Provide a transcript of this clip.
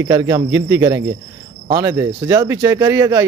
करके हम गिनती करेंगे। आने दे सजाद भी चेक करिएगा।